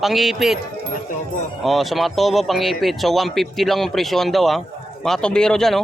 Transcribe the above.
Pangipit. Mga tobo. Oh, sa mga tobo, pangipit. So 150 lang ang presyohan daw ha. Mga tubero dyan, oh.